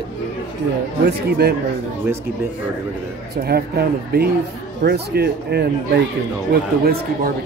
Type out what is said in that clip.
Yeah, whiskey bent burger. Whiskey bent burger, look at that. It's a half pound of beef, brisket, and bacon with the whiskey barbecue.